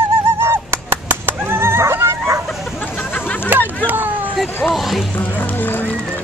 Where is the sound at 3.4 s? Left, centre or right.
Right.